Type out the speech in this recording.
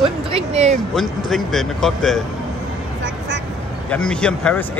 Und einen Drink nehmen. Und einen Drink nehmen, einen Cocktail. Zack, zack. Wir haben nämlich hier in Paris.